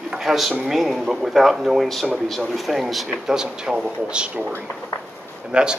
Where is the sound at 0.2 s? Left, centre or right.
Centre.